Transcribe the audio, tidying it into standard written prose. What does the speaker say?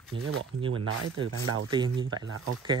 Những cái bộ như mình nói từ ban đầu tiên như vậy là ok.